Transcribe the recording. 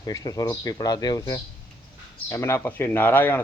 વિષ્ણુ સ્વરૂપ પીપળાદેવ છે. એમના પછી નારાયણ.